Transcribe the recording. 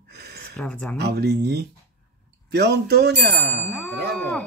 Sprawdzamy. A w linii piątunia! No. Brawo!